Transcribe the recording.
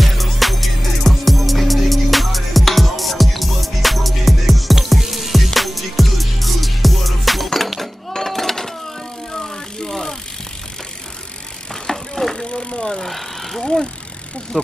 Нормально. Живой?